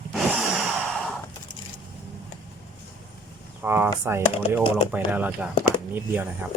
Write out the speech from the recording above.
พอใส่โอริโอลงไปแล้วเราจะปั่นนิดเดียวนะครับ